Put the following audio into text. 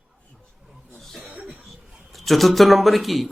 চতুর্থ নম্বরে কি?